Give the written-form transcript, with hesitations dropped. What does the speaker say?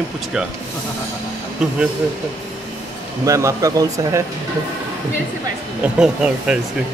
Puchka. Ma'am आपका कौन सा है? मेरे से आइसक्रीम।